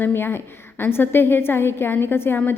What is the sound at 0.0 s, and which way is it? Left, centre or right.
A woman's voice, left.